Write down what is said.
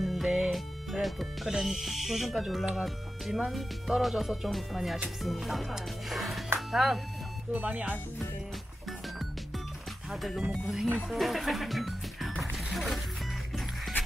했는데 그래도 본선까지 올라갔지만 떨어져서 좀 많이 아쉽습니다. 다음! 저도 많이 아쉬운데 다들 너무 고생해서.